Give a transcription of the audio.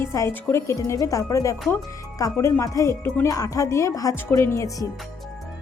Size করে কেটে নেবে। তারপরে দেখো কাপড়ের মাথায় একটুখানি আঠা দিয়ে ভাঁজ করে নিয়েছি।